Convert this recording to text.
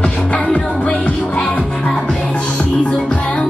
I know where you at. I bet she's around.